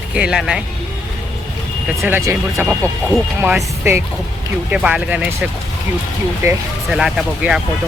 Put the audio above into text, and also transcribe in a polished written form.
केला नाही. तर चला, चेंबूरचा बाप्पा खूप मस्त आहे, खूप क्यूट आहे. बाल गणेश आहे, खूप क्यूट क्यूट आहे. चला, आता बघूया फोटो.